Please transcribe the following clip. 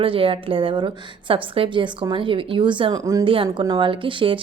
చేయట్లేదు ఎవరు. సబ్స్క్రైబ్ చేసుకోమని, యూజ్ ఉంది అనుకున్న వాళ్ళకి షేర్.